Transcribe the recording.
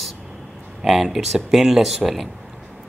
And it's a painless swelling.